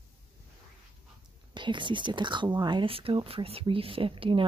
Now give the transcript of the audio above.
Pixies did the Kaleidoscope for $3.50. Now,